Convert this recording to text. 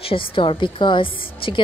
Store because